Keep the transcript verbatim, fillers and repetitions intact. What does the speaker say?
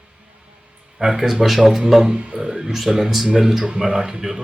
Herkes baş altından e, yükselen isimleri de çok merak ediyordu.